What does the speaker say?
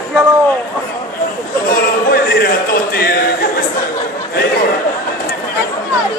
No, non puoi dire a Totti che questa è.